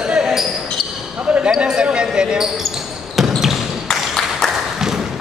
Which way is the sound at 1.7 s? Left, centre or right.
Centre.